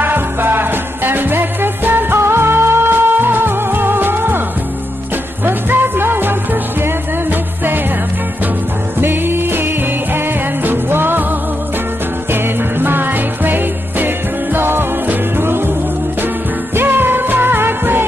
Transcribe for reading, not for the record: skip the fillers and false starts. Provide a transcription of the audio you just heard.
And records and all. But there's no one to share them except me and the wall in my great big lonely room. Yeah, my great.